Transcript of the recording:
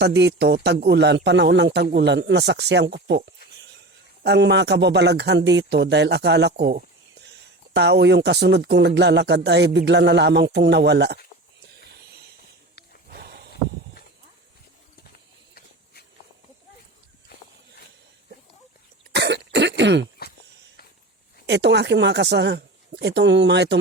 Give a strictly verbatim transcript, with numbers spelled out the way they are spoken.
Dito, tag-ulan, panahon ng tag-ulan, nasaksiyan ko po ang mga kababalaghan dito dahil akala ko tao yung kasunod kong naglalakad ay bigla na lamang pong nawala. Itong aking mga kasa, itong mga itong.